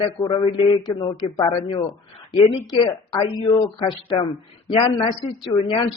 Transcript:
കുറവിലേക്ക് നോക്കി പറഞ്ഞു, എനിക്ക് അയ്യോ കഷ്ടം, ഞാൻ നശിച്ചു, ഞാൻ.